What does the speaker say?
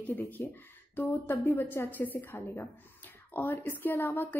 के देखिए, तो तब भी बच्चा अच्छे से खा लेगा। और इसके अलावा कई